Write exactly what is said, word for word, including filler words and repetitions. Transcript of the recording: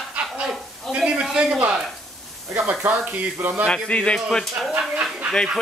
Didn't even think about it. I got my car keys, but I'm not giving you Now see, they those. put they put.